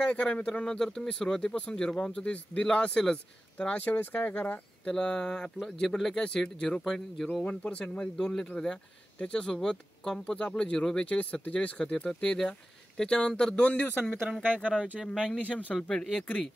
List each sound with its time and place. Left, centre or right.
0.0 s speech: centre
7.4 s speech: centre
14.4 s speech: right
14.7 s speech: centre
15.0 s speech: centre